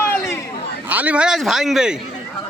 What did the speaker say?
আলী ভাই আজ ভাঙবে।